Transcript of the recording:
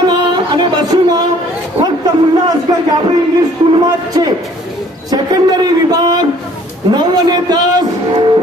અને બસોમાં ફક્ત મુલ્લા અસગર જાફરી ઇંગ્લિશ સ્કૂલમાં જ છે. સેકન્ડરી વિભાગ 9 અને 10.